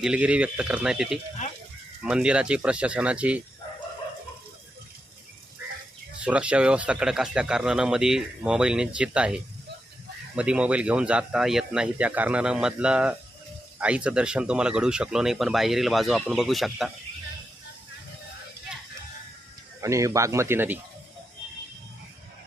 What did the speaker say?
दिलगिरी व्यक्त करत नाही तिथे. मंदिराची प्रशासनाची सुरक्षा व्यवस्था कडक असल्या कारणानं मध्ये मोबाईल निश्चित आहे. मध्ये मोबाईल घेऊन जाता येत नाही, त्या कारणानं मधला आईचं दर्शन तुम्हाला घडवू शकलो नाही, पण बाहेरील बाजू आपण बघू शकता. आणि ही बागमती नदी.